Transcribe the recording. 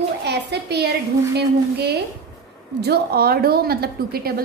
ऐसे पेयर ढूंढने होंगे जो ऑड हो, मतलब 2 के टेबल।